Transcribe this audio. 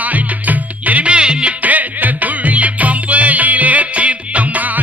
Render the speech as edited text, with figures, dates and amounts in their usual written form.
எருமேனி பேட்ட துள்ளி பம்பையிலே தீர்த்தமாடி.